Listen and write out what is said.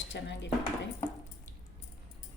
ಚೆನ್ನಾಗಿರುತ್ತೆ.